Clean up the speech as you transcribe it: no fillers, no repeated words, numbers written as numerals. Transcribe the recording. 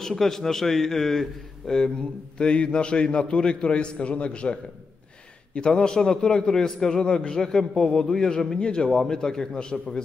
Szukać tej naszej natury, która jest skażona grzechem. I ta nasza natura, która jest skażona grzechem, powoduje, że my nie działamy tak, jak nasze, powiedzmy,